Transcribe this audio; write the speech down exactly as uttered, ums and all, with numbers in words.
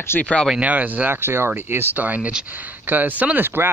Actually, probably notice it actually already is starting to itch, because some of this grass